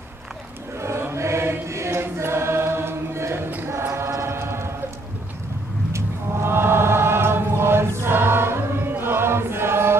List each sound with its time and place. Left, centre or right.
0.7 s choir: right
4.2 s train: right
5.9 s chant: right